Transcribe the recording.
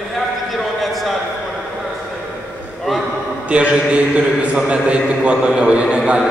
Have to get on that side of the court. They cannot stay there. All right? Tie žaidėjai turi visuomet eiti kuo toliau, jie negali.